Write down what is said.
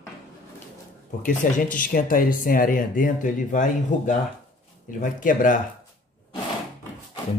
Porque se a gente esquenta ele sem areia dentro, ele vai enrugar, ele vai quebrar.